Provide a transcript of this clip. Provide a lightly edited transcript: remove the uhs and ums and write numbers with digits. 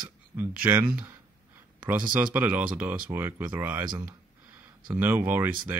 Gen processors, but it also does work with Ryzen. So no worries there.